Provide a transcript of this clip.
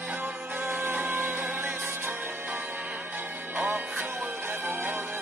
On a lonely string. Oh, who would ever wanna?